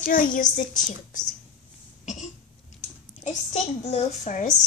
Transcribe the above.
We'll use the tubes. Let's take blue first.